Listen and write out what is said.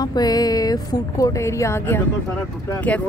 यहाँ पे food court area आ गया, कैफे।